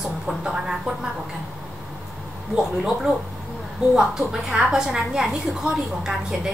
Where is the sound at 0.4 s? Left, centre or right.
Centre.